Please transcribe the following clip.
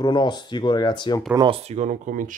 Pronostico, ragazzi, è un pronostico, non cominciate.